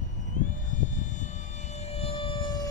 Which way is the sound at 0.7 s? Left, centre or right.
Left.